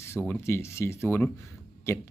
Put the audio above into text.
0440 7